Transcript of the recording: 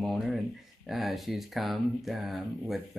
Homeowner, and she's come with